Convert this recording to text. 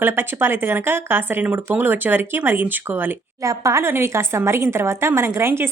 పచ్చి పాలు అయితే కనుక కాస్త 2-3 పొంగులు వచ్చే వరకు మరిగించుకోవాలి. ఇలా పాలు అనేవి కాస్త మరిగిన తర్వాత మనం గ్రైండ్ చేసి